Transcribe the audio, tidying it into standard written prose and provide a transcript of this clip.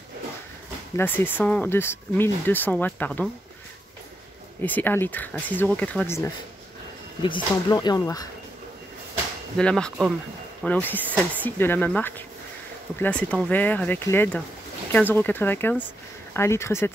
Là, c'est 1200 watts, pardon. Et c'est 1 litre à 6,99 €. Il existe en blanc et en noir. De la marque Home. On a aussi celle-ci de la même marque. Donc là, c'est en verre avec LED. 15,95 €. 1 litre.